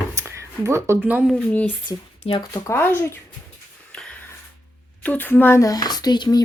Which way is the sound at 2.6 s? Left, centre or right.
Left.